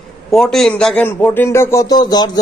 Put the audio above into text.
Protein দেখেন, প্রোটিনটা কত।